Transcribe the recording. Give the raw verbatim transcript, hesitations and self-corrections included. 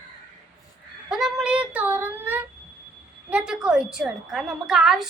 അപ്പം നമ്മളിത് തുറന്ന് ഇതിനകത്തേക്ക് ഒഴിച്ചു കൊടുക്കാം. നമുക്ക് ആവശ്യം.